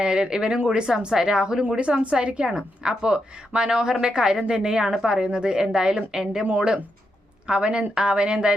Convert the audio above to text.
ഇവനും കൂടി രാഹുലും കൂടി സംസാരിക്കുകയാണ്. അപ്പോൾ മനോഹറിന്റെ കാര്യം തന്നെയാണ് പറയുന്നത്. എന്തായാലും എന്റെ മോള് അവനെന്തായാലും.